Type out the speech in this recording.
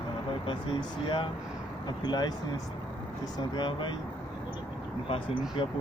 Travay, paske isi a, anpil Ayisyen te san travay, nou pase nou trè.